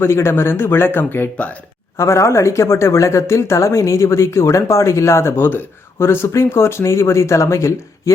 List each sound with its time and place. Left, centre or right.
0.0 s speech: left
2.0 s speech: left